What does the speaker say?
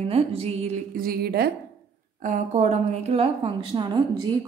ജിയുടെ കോഡൊമൈനിലേക്കുള്ള ഫംഗ്ഷനാണ് ജി.